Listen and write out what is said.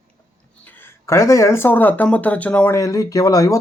ಕಳೆದ 2019ರ ಚುನಾವಣೆಯಲ್ಲಿ ಕೇವಲ 50.